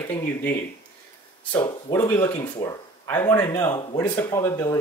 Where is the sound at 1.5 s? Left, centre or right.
Centre.